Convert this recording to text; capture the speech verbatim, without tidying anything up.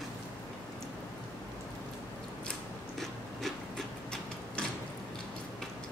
(no speech)